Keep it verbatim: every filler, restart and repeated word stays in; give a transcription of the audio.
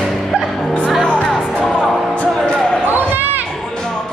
It's my house, come on, turn it up.